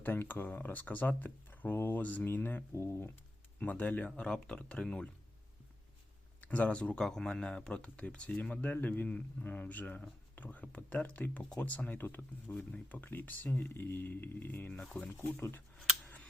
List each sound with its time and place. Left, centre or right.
0.0 s speech: left
3.6 s speech: centre
6.4 s speech: centre